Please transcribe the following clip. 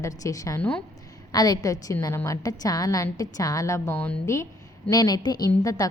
చేశాను, అదైతే వచ్చిందనమాట. చాలా అంటే చాలా బాగుంది. నేనైతే ఇంత